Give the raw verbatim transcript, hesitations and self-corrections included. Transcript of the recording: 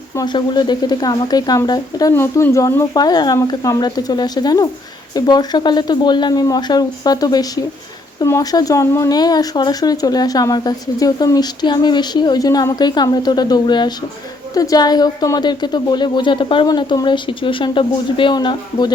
মশাগুলো দেখে দেখে আমাকেই কামড়ায়। এটা নতুন জন্ম পায় আর আমাকে কামড়াতে চলে আসে, জানো। এই বর্ষাকালে তো বললাম এই মশার উৎপাতও বেশি, তো মশা জন্ম নেয় আর সরাসরি চলে আসে আমার কাছে। যেহেতু মিষ্টি আমি বেশি, ওই জন্য আমাকেই কামড়াতে ওটা দৌড়ে আসে। তো যাই হোক, তোমাদেরকে তো বলে বোঝাতে পারবো না, তোমরা এই সিচুয়েশানটা বুঝবেও না, বোঝা।